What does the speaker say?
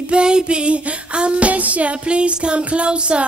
Baby, I miss ya. Please come closer.